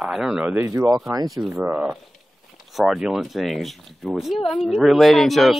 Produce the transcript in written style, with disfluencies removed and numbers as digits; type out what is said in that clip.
I don't know. They do all kinds of fraudulent things with relating to